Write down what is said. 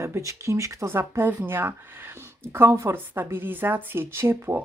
Być kimś, kto zapewnia komfort, stabilizację, ciepło.